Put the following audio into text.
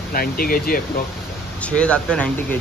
90 kg approx. 6 दांत पे 90 kg।